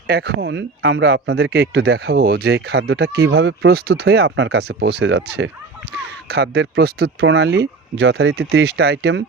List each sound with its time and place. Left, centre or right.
0.1 s speech: right